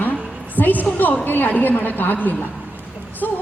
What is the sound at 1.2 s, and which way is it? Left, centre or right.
A woman's voice, left.